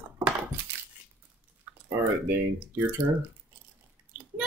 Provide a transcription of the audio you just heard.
All right, Dane, your turn.